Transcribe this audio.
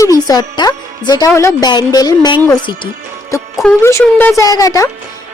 রিসর্টটা, যেটা হলো Bandel mango city. তো খুবই সুন্দর জায়গাটা।